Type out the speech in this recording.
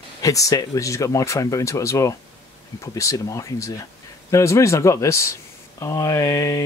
headset, which has got a microphone built into it as well. You can probably see the markings there. Now, there's a reason I got this. I